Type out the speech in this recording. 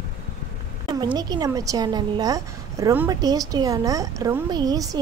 இன்றைக்கி நம்ம சேனலில் ரொம்ப டேஸ்டியான ரொம்ப ஈஸியான.